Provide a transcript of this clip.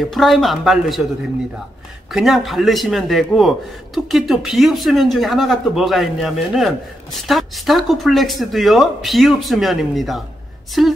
프라이머 안 바르셔도 됩니다. 그냥 바르시면 되고, 특히 또 비흡수면 중에 하나가 또 뭐가 있냐면은 스타코플렉스도요 비흡수면입니다.